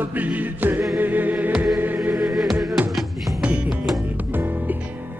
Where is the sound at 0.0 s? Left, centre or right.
Right.